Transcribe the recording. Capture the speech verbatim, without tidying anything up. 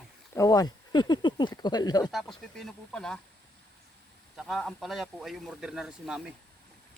Awan. Hindi ko alam. Tapos pipino po pala. Tsaka ang palaya po ay umorder na rin si Mami.